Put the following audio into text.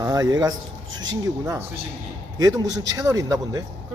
아, 얘가 수신기구나. 수신기. 얘도 무슨 채널이 있나 본데?